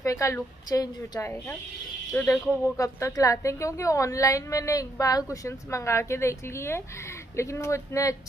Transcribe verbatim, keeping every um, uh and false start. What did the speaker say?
का look change हो जाएगा। तो देखो वो कब तक लाते हैं, क्योंकि ऑनलाइन मैंने एक बार कुशन्स मंगा के देख लिए, लेकिन वो इतने अच्छे।